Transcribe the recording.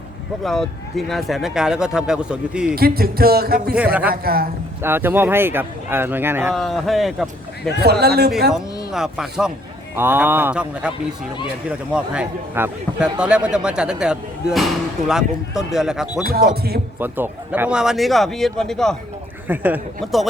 พวกเราทีมงานแสนนากาแล้วก็ทำการกุศลอยู่ที่ คิดถึงเธอครับพี่แสนนากา เราจะมอบให้กับหน่วยงานไหนฮะ ให้กับเด็ก ฝนละลืมครับ ของปากช่อง อ๋อ นะครับปากช่องนะครับมีสี่โรงเรียนที่เราจะมอบให้ ครับ แต่ตอนแรกก็จะมาจัดตั้งแต่เดือนตุลาคมต้นเดือนแล้วครับฝนมันตก ข้าวทิพย์ ฝนตก แล้วพอมาวันนี้ก็พี่อีทวันนี้ก็ มันตก